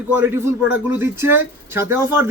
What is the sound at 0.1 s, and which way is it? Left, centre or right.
Speech, centre.